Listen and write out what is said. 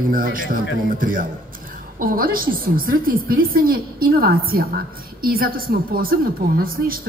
I na štampanom materijalu. Ovogodišnji susret inspirisan je inovacijama i zato smo posebno ponosni što